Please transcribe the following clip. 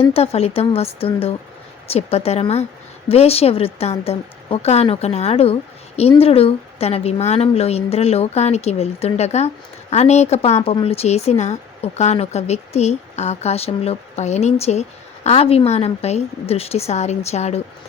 ఎంత ఫలితం వస్తుందో చెప్పతరమా? వేశ్య వృత్తాంతం. ఒకానొకనాడు ఇంద్రుడు తన విమానంలో ఇంద్రలోకానికి వెళ్తుండగా అనేక పాపములు చేసిన ఒకానొక వ్యక్తి ఆకాశంలో పయనించే ఆ విమానంపై దృష్టి సారించాడు.